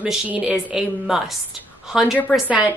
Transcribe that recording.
Machine is a must. 100%